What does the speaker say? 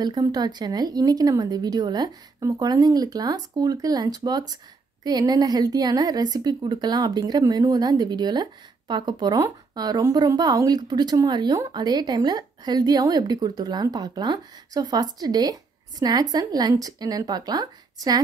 Welcome to our channel. இன்றைக்கி நம்ம இந்த வீடியோவில் நம்ம குழந்தைங்களுக்கெலாம் ஸ்கூலுக்கு லஞ்ச் பாக்ஸ்க்கு என்னென்ன ஹெல்த்தியான ரெசிபி கொடுக்கலாம் அப்படிங்கிற மெனுவை தான் இந்த வீடியோவில் பார்க்க போகிறோம். ரொம்ப ரொம்ப அவங்களுக்கு பிடிச்ச மாதிரியும் அதே டைமில் ஹெல்த்தியாகவும் எப்படி கொடுத்துடலான்னு பார்க்கலாம். So first day snacks and lunch என்னென்னு பார்க்கலாம். ஸ்நாக்ஸ்.